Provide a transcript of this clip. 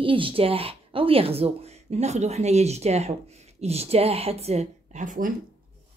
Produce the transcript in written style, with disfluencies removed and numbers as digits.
يجتاح أو يغزو. ناخذ حنا يجتاح، اجتاحت، عفوا.